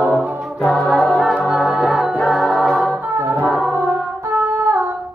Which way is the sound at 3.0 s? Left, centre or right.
Right.